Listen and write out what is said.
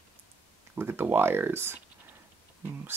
Look at the wires.